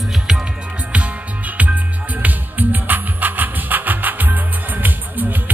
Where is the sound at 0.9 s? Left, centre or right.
Right.